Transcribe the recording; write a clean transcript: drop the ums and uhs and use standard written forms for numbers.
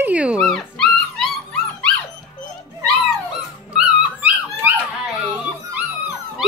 You? Hi.